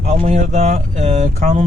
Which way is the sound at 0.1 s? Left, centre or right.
Right.